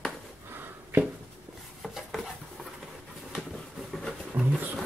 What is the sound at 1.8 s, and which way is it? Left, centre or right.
Dishes, centre.